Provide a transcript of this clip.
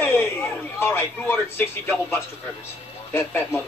All right, who ordered 60 double Buster burgers? That fat mother.